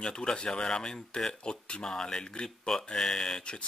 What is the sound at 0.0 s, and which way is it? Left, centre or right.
Speech, left.